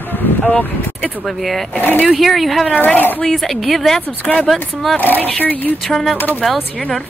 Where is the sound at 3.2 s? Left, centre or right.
Centre.